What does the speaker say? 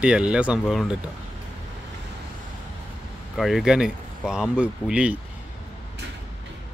എല്ലാ സംഭവവും ഉണ്ട് കേട്ടോ. കഴുകന്, പാമ്പ്, പുലി.